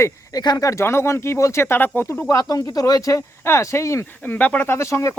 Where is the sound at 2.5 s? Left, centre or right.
Left.